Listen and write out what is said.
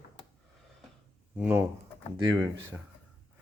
Ну, дивимося.